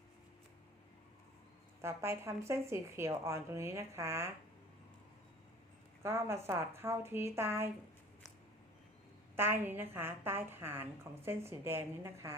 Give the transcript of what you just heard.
ต่อไปทำเส้นสีเขียวอ่อนตรงนี้นะคะ ก็มาสอดเข้าที่ใต้นี้นะคะ ใต้ฐานของเส้นสีแดงนี้นะคะ